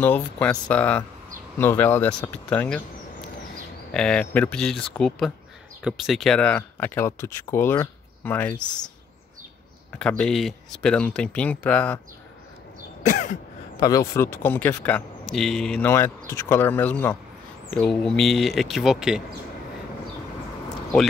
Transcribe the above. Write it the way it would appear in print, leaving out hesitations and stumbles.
Novo com essa novela dessa pitanga. Primeiro pedir desculpa, que eu pensei que era aquela Tuticolor, mas acabei esperando um tempinho pra ver o fruto como que ia ficar. E não é Tuticolor mesmo não. Eu me equivoquei.